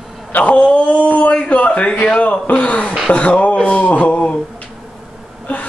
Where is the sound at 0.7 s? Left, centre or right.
Left.